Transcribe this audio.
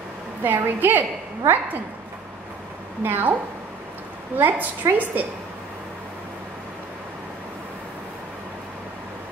Very good, rectangle. Now, let's trace it.